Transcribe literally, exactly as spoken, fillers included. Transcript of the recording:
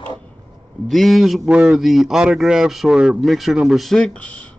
These were the autographs for mixer number six.